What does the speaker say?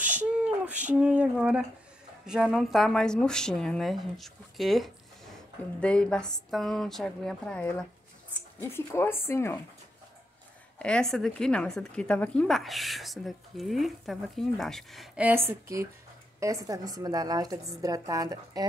Murchinha, murchinha, e agora já não tá mais murchinha, né, gente? Porque eu dei bastante aguinha pra ela. E ficou assim, ó. Essa daqui não, essa daqui tava aqui embaixo. Essa daqui tava aqui embaixo. Essa aqui, essa tava em cima da laje, tá desidratada.